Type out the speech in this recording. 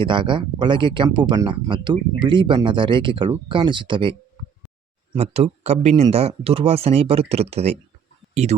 ಒಳಗೆ ಕೆಂಪು ಬಣ್ಣ ಮತ್ತು ಬಿಳಿ ಬಣ್ಣದ ರೇಖೆಗಳು ಕಾಣಿಸುತ್ತವೆ ಮತ್ತು ಕಬ್ಬಿನಿಂದ ದುರ್ವಾಸನೆ ಬರುತ್ತಿರುತ್ತದೆ. ಇದು.